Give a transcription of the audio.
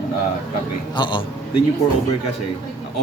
Kape. Oo. Then yung pour over kasi,